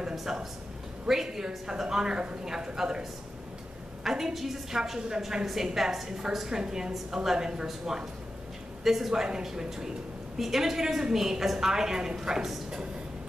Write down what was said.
Themselves. Great leaders have the honor of looking after others. I think Jesus captures what I'm trying to say best in 1 Corinthians 11, verse 1. This is what I think he would tweet. Be imitators of me as I am in Christ.